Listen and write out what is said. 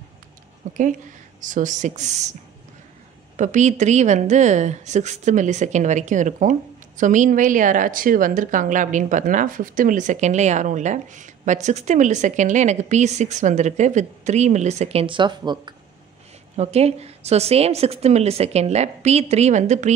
Okay, so 6. இப்போ P3 வந்து sixth milli second வரைக்கும் இருக்கும். ஸோ மீன்வைல் யாராச்சும் வந்திருக்காங்களா அப்படின்னு பார்த்தோன்னா, ஃபிஃப்த்து மில்லி செகண்டில் யாரும் இல்லை. But sixth milli செகண்டில் எனக்கு P6 வந்திருக்கு with 3 milliseconds of work. Okay, so same sixth milli செகண்டில் P3 வந்து ப்ரீ.